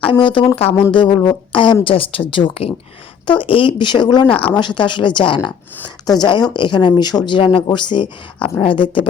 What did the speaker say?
আমিও তেমন কামন দিয়ে বলবো, I am just joking. তো এই বিষয়গুলো না আমার সাথে আসলে যায় না। তো যাই হোক, এখানে আমি সবজি রান্না করছি, আপনারা দেখতে।